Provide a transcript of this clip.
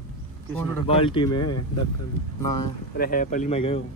बाल्टी में ढक्कन ना। अरे है पहली मैं गयो।